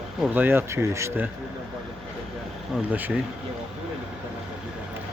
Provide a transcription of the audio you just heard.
Orada yatıyor işte. Orada şey.